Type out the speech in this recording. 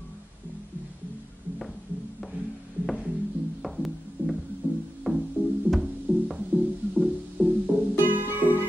(no speech)